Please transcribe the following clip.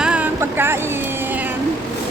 Ang pagkain.